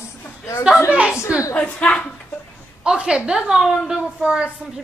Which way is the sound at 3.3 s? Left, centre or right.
Centre.